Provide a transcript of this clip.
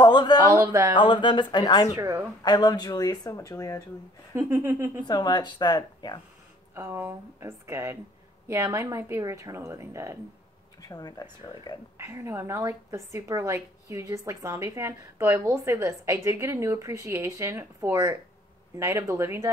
All of them. All of them. All of them. And it's true. I love Julie so much. Julie so much that, yeah. Oh, it's good. Yeah, mine might be Return of the Living Dead. Return of the Living Dead's really good. I don't know. I'm not like the super like hugest like zombie fan, though I will say this. I did get a new appreciation for Night of the Living Dead.